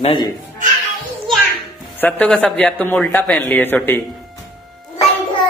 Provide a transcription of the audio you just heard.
ना जी। सत्तू का सब्जी आप तुम उल्टा पहन लिए छोटी।